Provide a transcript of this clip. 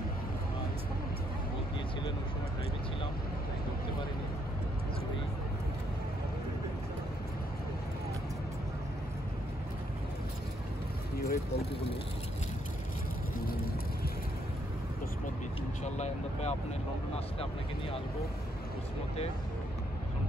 Call দিয়েছিলেন, ওই সময় ড্রাইভে ছিলাম, তাই ধরতে পারিনি, সরি। এই হয়ে কল দিব। Portsmouth beach. ইনশাল্লাহ এমদাদ ভাই, আপনি লন্ডন আসলে আপনাকে নিয়ে আসবো পোর্টসমাউথে।